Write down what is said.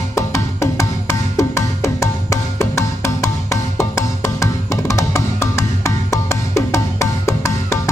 (no speech)